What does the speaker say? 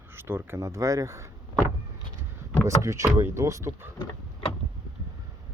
Шторки на дверях, безключовий доступ.